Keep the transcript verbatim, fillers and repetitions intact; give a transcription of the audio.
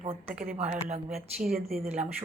প্রত্যেকেরই ভালো লাগবে। আর চিড়ে দিয়ে দিলাম।